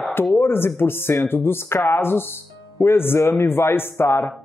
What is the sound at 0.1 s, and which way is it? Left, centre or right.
Speech, left.